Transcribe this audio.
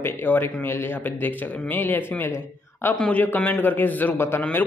पे और एक मेल यहाँ पे देख सकते हैं, मेल या फीमेल है, आप मुझे कमेंट करके ज़रूर बताना। मेरे।